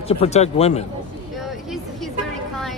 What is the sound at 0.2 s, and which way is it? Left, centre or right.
Speech, left.